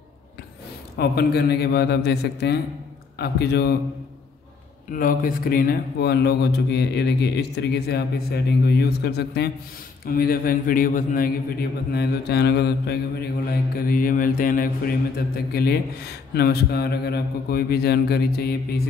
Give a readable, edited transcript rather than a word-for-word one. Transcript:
Open करने के बाद आप देख सकते हैं आपकी जो लॉक स्क्रीन है वो अनलॉक हो चुकी है। ये देखिए, इस तरीके से आप इस सेटिंग को यूज़ कर सकते हैं। उम्मीद है फ्रेंड्स वीडियो पसंद आएगी। वीडियो पसंद आए तो चैनल को सब्सक्राइब कर वीडियो को लाइक कर दीजिए। मिलते हैं नेक्स्ट वीडियो में, तब तक के लिए नमस्कार। अगर आपको कोई भी जानकारी चाहिए पीसी।